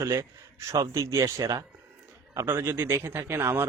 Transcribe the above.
আসলে সব দিক দিয়ে সেরা। আপনারা যদি দেখে থাকেন আমার।